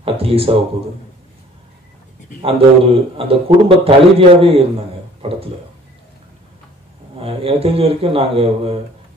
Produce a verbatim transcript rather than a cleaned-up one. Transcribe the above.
அடுத்து ரிலீஸ் ஆக போகுது. அந்த ஒரு அந்த குடும்ப தலைவியாகவே இருந்தாங்க படத்தில். எனக்கு தெரிஞ்ச வரைக்கும் நாங்கள்.